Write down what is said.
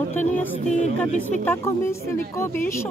To nije stid, kad bi svi tako mislili, ko bi išao.